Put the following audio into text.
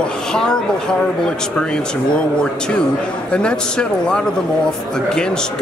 A horrible, horrible experience in World War II, and that set a lot of them off against